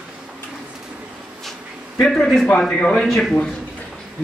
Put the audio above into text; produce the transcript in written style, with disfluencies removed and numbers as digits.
Pentru o dezbatere, la început,